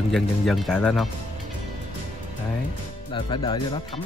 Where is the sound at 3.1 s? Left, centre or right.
Centre.